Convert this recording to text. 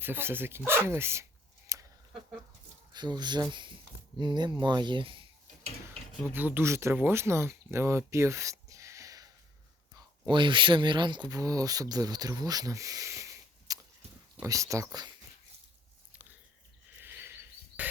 Це все закінчилось. Що вже немає. Бо було дуже тривожно. Ой, в 7 ранку було особливо тривожно. Ось так.